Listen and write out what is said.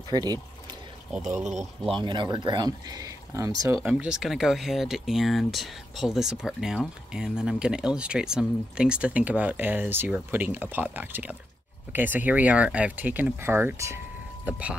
Pretty, although a little long and overgrown. So I'm just going to go ahead and pull this apart now, and then I'm going to illustrate some things to think about as you are putting a pot back together. Okay, so here we are. I've taken apart the pot.